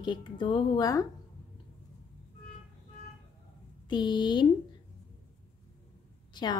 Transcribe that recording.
1 2 हुआ, 3 4।